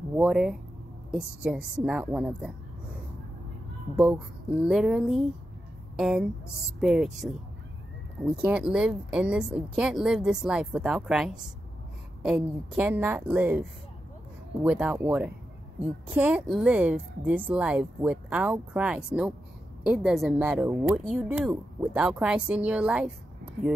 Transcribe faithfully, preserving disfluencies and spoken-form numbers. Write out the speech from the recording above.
Water is just not one of them. Both literally and spiritually. We can't live in this, you can't live this life without Christ, and you cannot live without water. You can't live this life without Christ. Nope. It doesn't matter what you do. Without Christ in your life, you're